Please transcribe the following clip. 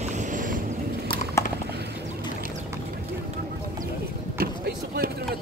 I used to play with him at